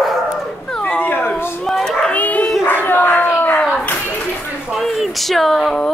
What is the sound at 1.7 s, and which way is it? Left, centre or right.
Child singing, centre.